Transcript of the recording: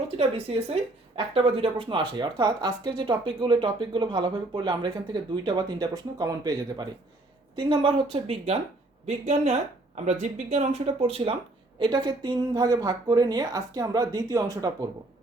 প্রতিটা বিসিএসেই একটা বা দুইটা প্রশ্ন আসে। অর্থাৎ আজকের যে টপিকগুলো, এই টপিকগুলো ভালোভাবে পড়লে আমরা এখান থেকে দুইটা বা তিনটা প্রশ্ন কমন পেয়ে যেতে পারি। 3 নম্বর হচ্ছে বিজ্ঞান। বিজ্ঞানে আমরা জীববিজ্ঞান অংশটা পড়ছিলাম, এটাকে তিন ভাগে ভাগ করে নিয়ে আজকে আমরা দ্বিতীয় অংশটা পড়ব।